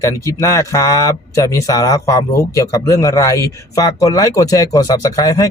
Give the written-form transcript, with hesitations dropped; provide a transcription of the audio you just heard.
กันคลิปหน้าครับ จะมีสาระความรู้เกี่ยวกับเรื่องอะไร ฝากกดไลค์กดแชร์กด Subscribe ให้